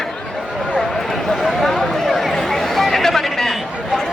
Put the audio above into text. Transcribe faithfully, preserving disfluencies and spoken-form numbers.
எந்த மாடுங்கண்ணே?